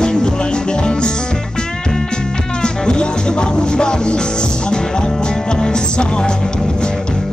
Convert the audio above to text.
Line dance. We are the Bambum Buddies and we like the song.